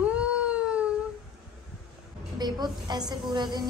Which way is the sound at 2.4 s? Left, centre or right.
Centre.